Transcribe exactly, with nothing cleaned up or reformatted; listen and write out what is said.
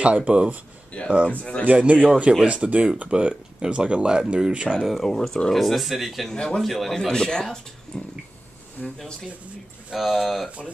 Type of. Um, Yeah, 'cause the first yeah, New York it was Yeah. the Duke, but it was like a Latin dude trying to overthrow. Because this city can Now, wasn't, wasn't it kill anybody. Shaft? Mm. That was came from New York. Uh, What